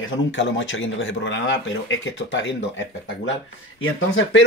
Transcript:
Eso nunca lo hemos hecho aquí en RC Pro Granada, pero es que esto está haciendo espectacular. Y entonces, pero